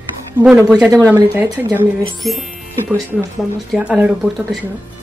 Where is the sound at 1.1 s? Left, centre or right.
Right.